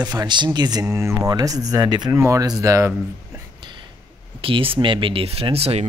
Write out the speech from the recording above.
The function keys in models, the different models, the keys may be different, so you